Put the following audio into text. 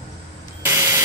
(no speech)